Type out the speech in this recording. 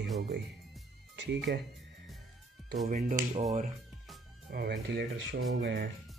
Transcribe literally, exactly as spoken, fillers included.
हो गई, ठीक है। तो विंडोज़ और वेंटिलेटर शो हो गए हैं।